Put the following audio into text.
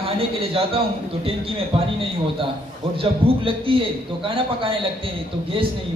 नहाने के लिए जाता हूँ तो टंकी में पानी नहीं होता, और जब भूख लगती है तो खाना पकाने लगते हैं तो गैस नहीं।